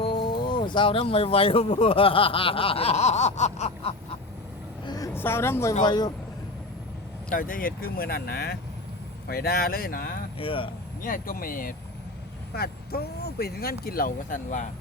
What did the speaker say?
สาวน้ำไวๆอยู่บัว สาวน้ำไวๆอยู่ เจ้าจะเฮ็ดคือมื้อนั้นนะ ข่อยด่าเลยนะ เออ เนี่ยจมเม ปาดโธ่ไปงานกินเหล้าว่าซั่นว่า